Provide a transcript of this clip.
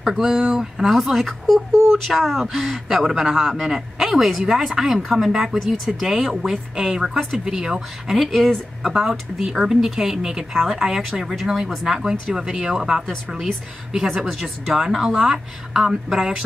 Glue, and I was like, hoo-hoo, child, that would have been a hot minute. Anyways, you guys, I am coming back with you today with a requested video, and it is about the Urban Decay Naked Palette. I actually originally was not going to do a video about this release because it was just done a lot, but I actually